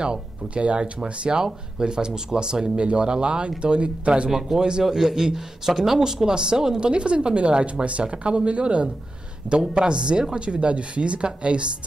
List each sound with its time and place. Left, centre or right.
0.0 s speech: right
4.3 s speech: centre
4.6 s speech: right